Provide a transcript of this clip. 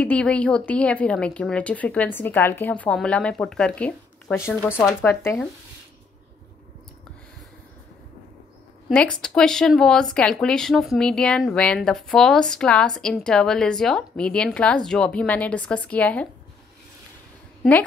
दी हुई होती है, फिर हमें क्यूमुलेटिव फ्रीक्वेंसी निकाल के हम फॉर्मूला में पुट करके क्वेश्चन को सॉल्व करते हैं। Next question was calculation of median when the first class interval is your median class, जो अभी मैंने डिस्कस किया है। नेक्स्ट।